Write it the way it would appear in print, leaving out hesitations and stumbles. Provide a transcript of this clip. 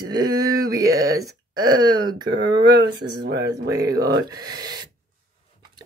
Dubious. Oh, gross. This is what I was waiting on.